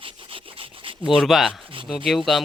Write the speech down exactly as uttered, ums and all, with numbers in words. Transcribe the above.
બોરભા. તો કેવું કામ?